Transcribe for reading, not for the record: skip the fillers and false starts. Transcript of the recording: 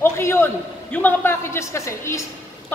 Okay yun. Yung mga packages kasi is